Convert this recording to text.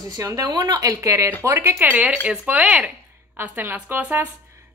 De uno el querer, porque querer es poder, hasta en las cosas.